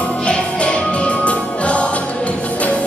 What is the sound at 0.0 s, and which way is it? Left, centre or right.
Music, left.